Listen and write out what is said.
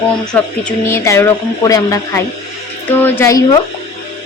সব কিছু নিয়ে 13 রকম করে আমরা খাই। তো যাই হোক।